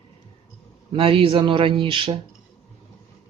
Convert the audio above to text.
Нарізану раніше.